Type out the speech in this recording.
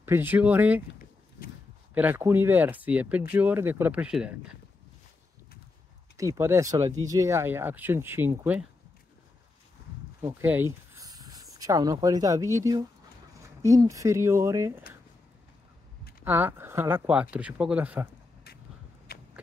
Peggiore, per alcuni versi è peggiore di quella precedente. Tipo adesso la DJI Action 5, ok, c'ha una qualità video inferiore alla 4, c'è poco da fare.